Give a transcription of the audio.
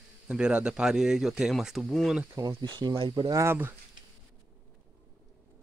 Na beirada da parede eu tenho umas tubunas, que são uns bichinhos mais brabos.